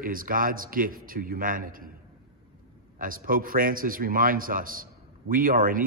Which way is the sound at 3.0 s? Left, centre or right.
Right.